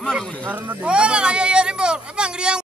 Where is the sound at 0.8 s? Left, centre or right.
Right.